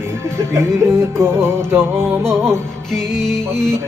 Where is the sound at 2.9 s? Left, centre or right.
Centre.